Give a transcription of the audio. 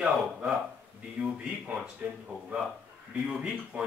क्या होगा? Du भी कांस्टेंट होगा, du भी।